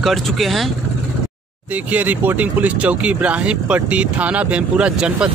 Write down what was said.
कर चुके हैं। देखिए रिपोर्टिंग पुलिस चौकी इब्राहिम पट्टी, थाना भीमपुरा, जनपद।